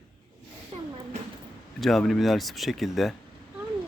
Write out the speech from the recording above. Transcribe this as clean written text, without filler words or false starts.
Caminin minaresi bu şekilde.